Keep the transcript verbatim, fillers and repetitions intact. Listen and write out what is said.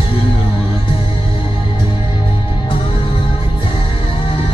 Bilmiyorum valla.